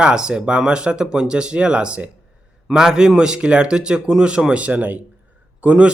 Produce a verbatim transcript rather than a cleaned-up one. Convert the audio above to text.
আছে বা আমার সাথে পঞ্চাশ রিয়াল আছে। মাফি মুশকিলা অর্থ হচ্ছে কোনো সমস্যা নাই, কোনো।